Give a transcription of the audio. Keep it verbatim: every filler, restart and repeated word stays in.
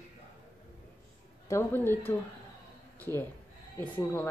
Tão bonito que é esse enroladinho.